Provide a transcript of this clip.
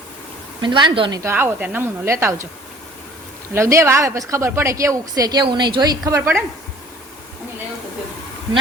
મેં કીધું વાંધો નહીં, તો આવો ત્યાં નમૂનો લેતા આવજો. એટલે દેવા આવે પછી ખબર પડે કેવું છે કેવું નહીં, જોઈ જ ખબર પડે ને.